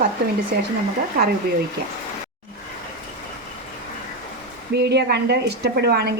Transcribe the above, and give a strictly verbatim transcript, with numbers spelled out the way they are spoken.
പത്ത് മിനിറ്റ് ശേഷം നമുക്ക് കറി ഉപയോഗിക്കാം. വീഡിയോ കണ്ട് ഇഷ്ടപ്പെടുവാണെങ്കിൽ.